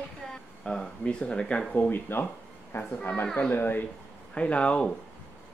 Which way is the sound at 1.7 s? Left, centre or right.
Left.